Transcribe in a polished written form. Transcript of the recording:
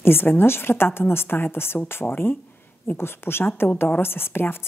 Изведнъж вратата на стаята се отвори и госпожа Теодора се спря в